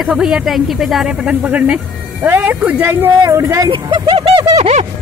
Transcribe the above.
देखो भैया टैंकी पे जा रहे हैं पतंग पकड़ने। ओए कूद जाएंगे, उड़ जाएंगे।